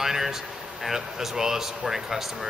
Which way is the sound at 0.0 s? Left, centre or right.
Centre.